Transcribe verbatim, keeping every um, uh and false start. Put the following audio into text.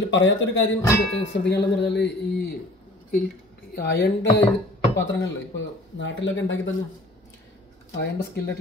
പറയാത്തൊരു കാര്യം ശ്രദ്ധിക്കാനുള്ളതെന്ന് പറഞ്ഞാൽ ഈ ഈ അയണിന്റെ പാത്രങ്ങളിൽ ഇപ്പോൾ നാട്ടിലൊക്കെ ഉണ്ടാക്കി തന്നെ അയണിന്റെ സ്കില്ലറ്റിൽ.